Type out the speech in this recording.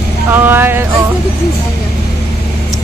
Oo.